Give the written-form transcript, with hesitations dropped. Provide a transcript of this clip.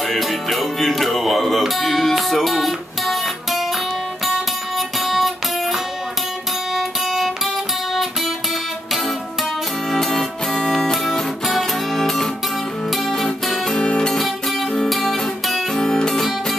Baby, don't you know I love you so?